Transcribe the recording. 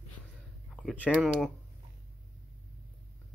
Включаем его.